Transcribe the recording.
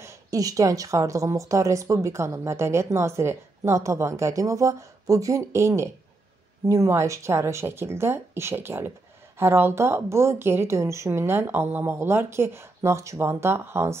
İşdən çıxardığı Muxtar Respublikanın Mədəniyyət naziri Natavan Qədimova bu gün eyni nümayişkara şəkildə işə gəlib. Hər halda bu geri dönüşümündən anlamaq olar ki, Naxçıvanda hansı